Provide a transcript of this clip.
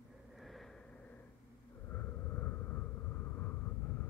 (no speech)